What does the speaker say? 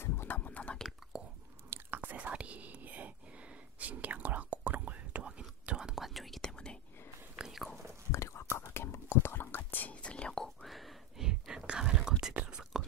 무난무난하게 입고 액세서리에 신기한 걸 하고 그런 걸 좋아하는 관종이기 때문에 그리고 아까 그 캠코더랑 같이 쓰려고 카메라 거치 들어섰거든요.